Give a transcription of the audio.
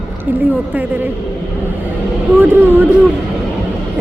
ಇಲ್ಲಿ ಹೋಗ್ತಾ ಇದ್ದಾರೆ. ಹೋದ್ರು ಹೋದ್ರು.